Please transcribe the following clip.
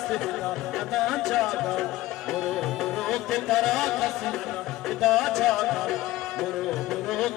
ادا نہ داں جاگہ۔ برو برو کہ ترا کس نہ داں ادا جاگہ۔ برو برو۔